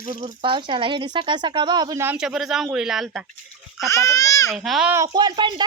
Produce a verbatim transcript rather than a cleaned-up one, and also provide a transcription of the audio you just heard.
बुरबुर पावसाला ह्याने सकाळ सकाळ भावा बहिणी आमच्या बरंच आंघोळीला आलता, टपातच बसलाय. हा, कोण पाणी.